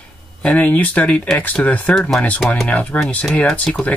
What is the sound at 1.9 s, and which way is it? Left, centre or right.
Speech, centre.